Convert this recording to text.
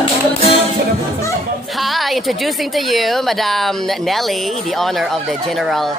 Hi, introducing to you Madam Nelly, the owner of the General